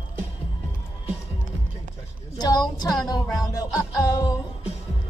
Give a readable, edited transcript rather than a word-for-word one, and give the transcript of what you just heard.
Don't turn around, oh, uh-oh.